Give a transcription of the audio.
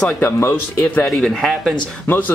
Like the most, if that even happens. Most of